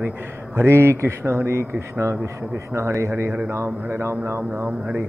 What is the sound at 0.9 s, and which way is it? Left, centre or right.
Speech, right.